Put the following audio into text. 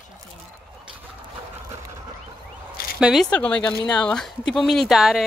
Ma hai visto come camminava? Tipo militare.